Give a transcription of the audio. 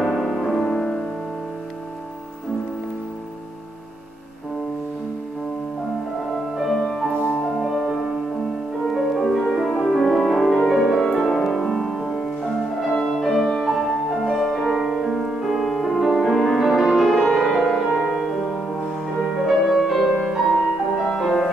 (no speech)